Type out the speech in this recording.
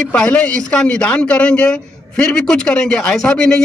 पहले इसका निदान करेंगे फिर भी कुछ करेंगे, ऐसा भी नहीं।